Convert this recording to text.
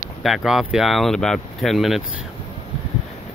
Back off the island about 10 minutes.